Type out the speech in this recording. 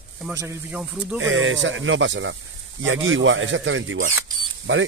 Hemos sacrificado un fruto, pero no pasa nada. Y aquí igual, exactamente igual, ¿vale?